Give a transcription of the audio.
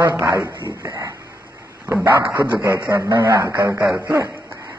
बहुत भारी चीज है। तो बाप खुद कहते हैं, मैं यहाँ कर करके।